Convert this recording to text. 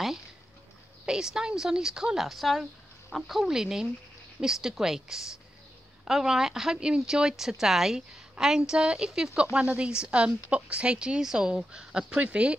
But his name's on his collar, so I'm calling him Mr. Greggs. All right, I hope you enjoyed today. And if you've got one of these box hedges or a privet,